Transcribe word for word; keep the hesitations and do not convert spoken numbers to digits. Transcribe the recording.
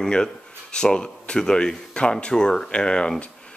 It so to the contour and